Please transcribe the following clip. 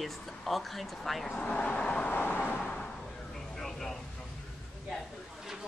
Is all kinds of fires.